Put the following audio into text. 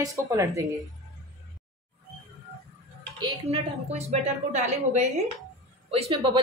इसको पलट देंगे। 1 मिनट हमको इस बैटर को डाले हो गए हैं और इसमें बबल।